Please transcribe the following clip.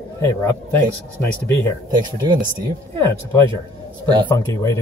Hey, Rob. Thanks. It's nice to be here. Thanks for doing this, Steve. Yeah, it's a pleasure. It's a pretty funky way to